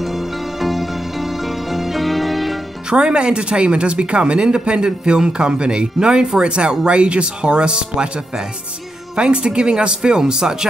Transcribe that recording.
Troma Entertainment has become an independent film company known for its outrageous horror splatterfests, thanks to giving us films such